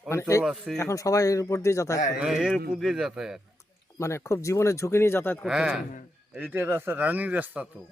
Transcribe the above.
অঞ্চল আছে। এখন সবাই এর উপর দিয়ে যাতায়াত করে। হ্যাঁ, এর উপর দিয়ে যাতায়াত। মানে খুব জীবনের ঝুঁকি নিয়ে যাতায়াত করতে। হ্যাঁ, এইটা রাস্তা রানিং রাস্তা তো।